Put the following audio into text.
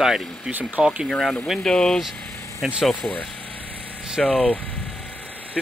Siding, do some caulking around the windows and so forth. So.